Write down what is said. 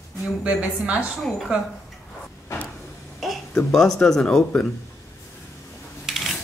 E o bebê se machuca. The bus doesn't open.